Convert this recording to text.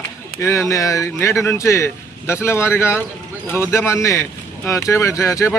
నేటి నుంచి దశల వారీగా ఉద్యమాన్ని చేప.